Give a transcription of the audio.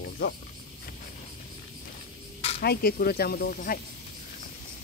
うぞ。はい、ケクロちゃんもどうぞ。はい。